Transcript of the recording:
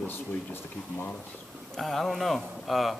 This week just to keep them honest? I don't know.